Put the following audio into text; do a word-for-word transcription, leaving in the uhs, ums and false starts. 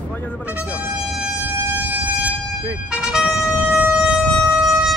Fallas de Valencia. Sí.